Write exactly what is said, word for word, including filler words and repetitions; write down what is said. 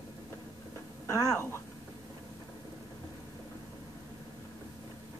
Ow.